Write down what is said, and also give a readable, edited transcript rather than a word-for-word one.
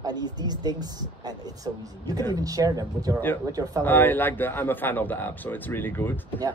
I need these things, and it's so easy. You can even share them with your fellow. I'm a fan of the app, so it's really good.